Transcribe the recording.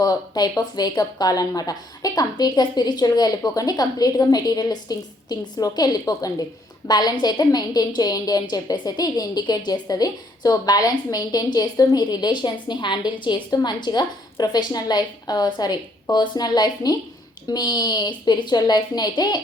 Type of wake up call అనమాట. అంటే కంప్లీట్గా స్పిరిచువల్గా వెళ్ళిపోకండి, కంప్లీట్గా మెటీరియలిస్టిక్ థింగ్స్లోకి వెళ్ళిపోకండి, బ్యాలెన్స్ అయితే మెయింటైన్ చేయండి అని చెప్పేసి అయితే ఇది ఇండికేట్ చేస్తుంది. So balance maintain చేస్తూ మీ రిలేషన్స్ని హ్యాండిల్ చేస్తూ మంచిగా professional life, sorry, personal లైఫ్ని, మీ స్పిరిచువల్ లైఫ్ని అయితే.